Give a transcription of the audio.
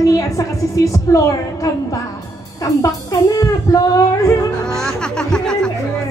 At saka si Sis Flor Kamba. Kambak ka na, Flor! Ayan.